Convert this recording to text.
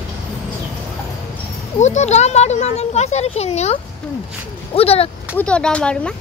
ऊ त डमरुमा झन् कसरी खेल्ने हो? ऊ त डमरुमा।